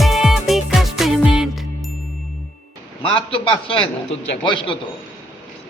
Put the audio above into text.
বিকাশ payment. মাত্র 5-6 হাজার। নতুন চাকরি। বয়স কত?